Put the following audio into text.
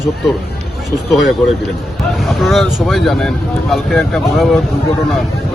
সত্তর সুস্থ হয়ে ঘরে ফিরেন। আপনারা সবাই জানেন যে কালকে একটা ভয়াবহ দুর্ঘটনা।